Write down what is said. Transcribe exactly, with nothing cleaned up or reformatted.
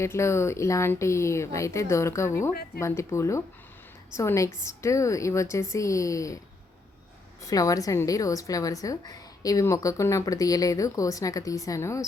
మార్కెట్లో ఇలాంటివి అయితే దొరకవు బంతిపూలు. సో నెక్స్ట్ ఇవి వచ్చేసి ఫ్లవర్స్ అండి, రోజ్ ఫ్లవర్స్. ఇవి మొక్కకున్నప్పుడు తీయలేదు, కోసినాక తీసాను.